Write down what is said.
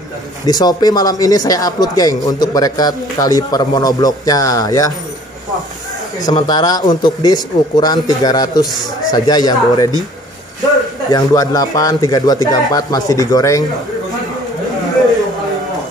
Di Shopee malam ini saya upload, geng, untuk bracket kaliper monobloknya ya. Sementara untuk disc ukuran 300 saja yang baru ready. Yang 28, 32, 34 masih digoreng.